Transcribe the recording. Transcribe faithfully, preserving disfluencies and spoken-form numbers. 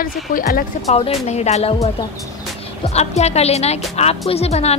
से कोई अलग से पाउडर नहीं डाला हुआ था। तो अब क्या कर लेना है कि आपको इसे बनाना।